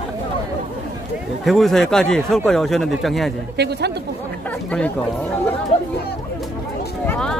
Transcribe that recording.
대구에서까지 서울까지 오셨는데 입장해야지. 대구 찬또버스. 그러니까.